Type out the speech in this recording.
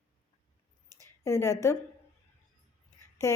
ഇതിന്റെ അകത്ത്.